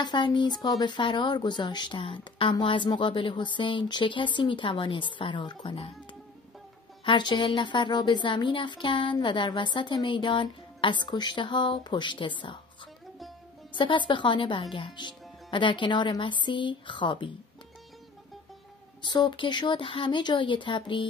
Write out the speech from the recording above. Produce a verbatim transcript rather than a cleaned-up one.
نفر نیز پا به فرار گذاشتند، اما از مقابل حسین چه کسی می توانست فرار کند؟ هر چهل نفر را به زمین افکند و در وسط میدان از کشته ها پشته ساخت. سپس به خانه برگشت و در کنار مسیح خوابید. صبح که شد همه جای تبریز.